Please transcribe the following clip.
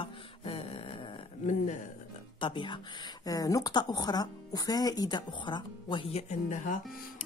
من الطبيعة. نقطة أخرى وفائدة أخرى وهي أنها